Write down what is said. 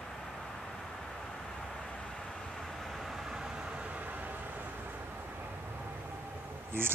Usually.